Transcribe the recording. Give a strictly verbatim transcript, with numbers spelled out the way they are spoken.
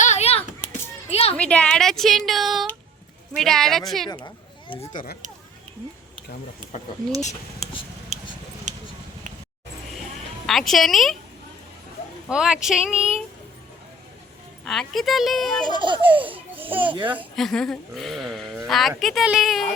మీ daddy వచ్చిండు, మీ daddy వచ్చిండు. దిగుతారా camera పట్టుకో. అక్షయ్ని, ఓ అక్షయ్ని, అక్కి తల్లి, అక్కి తల్లి.